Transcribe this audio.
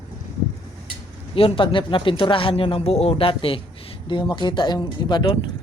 Yun, pag napinturahan yun ng buo dati, hindi mo makita yung iba doon.